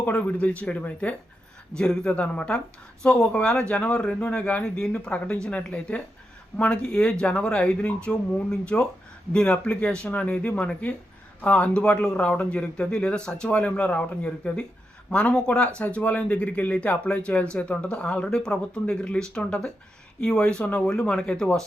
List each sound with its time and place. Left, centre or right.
0.1 s speech: left
1.7 s speech: centre